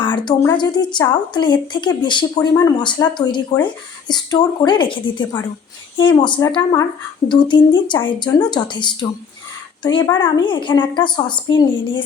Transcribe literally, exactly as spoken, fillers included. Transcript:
আর তোমরা যদি চাও তাহলে এর থেকে বেশি পরিমাণ মশলা তৈরি করে স্টোর করে রেখে দিতে পারো। এই মশলাটা আমার দু তিন দিন চায়ের জন্য যথেষ্ট। তো এবার আমি এখানে একটা সসপ্যান নিয়ে নিয়েছি।